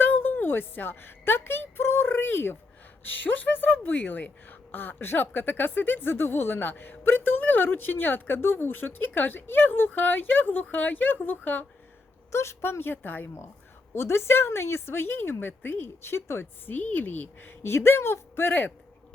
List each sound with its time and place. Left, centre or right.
0.0 s a woman's voice: left
12.3 s a woman's voice: left
13.9 s a woman's voice: left
17.6 s speech: left